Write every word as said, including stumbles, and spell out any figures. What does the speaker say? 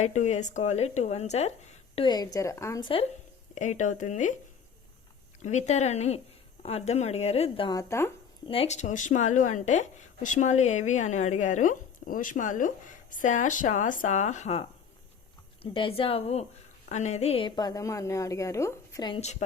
Two వేసుకోవాలి. Two one jar two eight jar, answer eight అవుతుంది. వితరణి అర్థం అడిగారు, దాత. నెక్స్ట్ ఉష్మాలు అంటే ఉష్మాలు ఏవి అని అడిగారు. ఉష్మాలు శ షా సా హ. డెజావు అనేది ఏ పదం అని అడిగారు, ఫ్రెంచ్.